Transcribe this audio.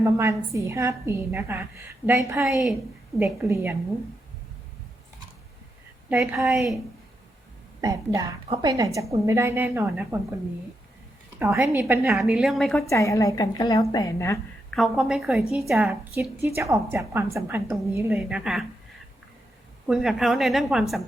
ประมาณ 4-5 ปีนะคะ ได้ไพ่เด็กเหรียญ ได้ไพ่ แปดดาบเขาไปไหนจากคุณไม่ได้แน่นอนนะคนคนนี้ ต่อให้มีปัญหามีเรื่องไม่เข้าใจอะไรกันก็แล้วแต่นะเขาก็ไม่เคยที่จะคิดที่จะออกจากความสัมพันธ์ตรงนี้เลยนะคะ คุณกับเขาในเรื่องความสัม